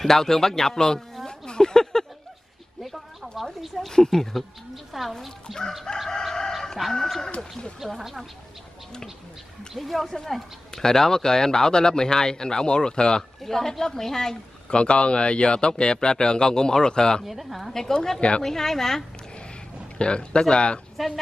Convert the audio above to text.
Đau thương bắt nhập luôn. Vậy con ăn hột ổi đi sớm. Sao đó? Sợ nó xuống ruột thừa hả Năm? Đi vô xin này. Hồi đó mắc cười anh Bảo tới lớp 12, anh Bảo mổ ruột thừa. Vừa hết lớp 12. Còn con vừa tốt nghiệp ra trường con cũng mổ ruột thừa. Vậy đó hả? Thì cũng hết lớp 12 mà. Dạ, tức là.